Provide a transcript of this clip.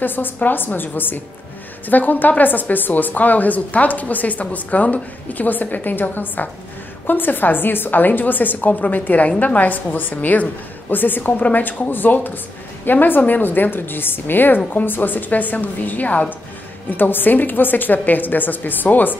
Pessoas próximas de você. Você vai contar para essas pessoas qual é o resultado que você está buscando e que você pretende alcançar. Quando você faz isso, além de você se comprometer ainda mais com você mesmo, você se compromete com os outros. E é mais ou menos dentro de si mesmo como se você estivesse sendo vigiado. Então, sempre que você estiver perto dessas pessoas,